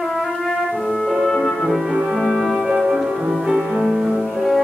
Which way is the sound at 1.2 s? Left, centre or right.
Centre.